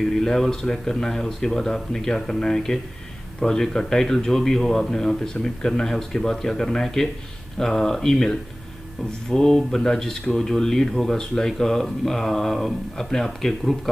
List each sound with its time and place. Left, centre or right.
0.2 s speech: centre